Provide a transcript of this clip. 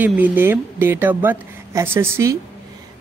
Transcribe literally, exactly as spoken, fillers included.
Me name, date of birth, S S C.